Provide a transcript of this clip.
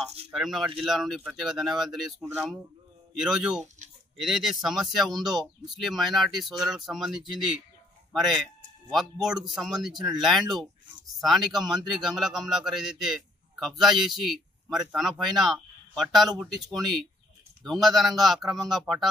కరీంనగర్ జిల్లా నుండి ప్రత్యేక ధన్యవాదాలు తెలియజేసుకుంటున్నాము. ఈరోజు ఏదైతే సమస్య ఉందో ముస్లిం మైనారిటీ సోదరులకు సంబంధించింది, మరి వక్ఫ్ బోర్డుకు సంబంధించిన ల్యాండ్లు స్థానిక మంత్రి గంగుల కమలాకర్ ఏదైతే కబ్జా చేసి మరి తన పైన పట్టాలు పుట్టించుకొని దొంగతనంగా అక్రమంగా పట్టాలు.